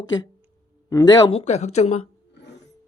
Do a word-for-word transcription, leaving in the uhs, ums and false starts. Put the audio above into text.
묵게. 음, 내가 묵 거야. 걱정 마.